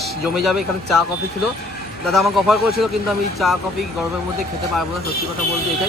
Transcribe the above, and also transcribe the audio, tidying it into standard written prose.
জমে যাবে। এখানে চা কফি ছিল, দাদা আমাকে অফার করেছিল, কিন্তু আমি চা কফি গরমের মধ্যে খেতে পারবো না, সত্যি কথা বলতে এটাই।